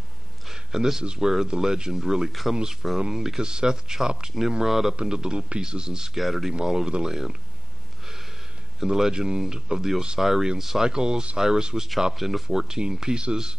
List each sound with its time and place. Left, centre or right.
0.5 s a sound: centre
1.0 s speech: right
6.1 s speech: centre
6.5 s speech: centre
8.7 s speech: centre
12.1 s speech: centre
12.4 s speech: centre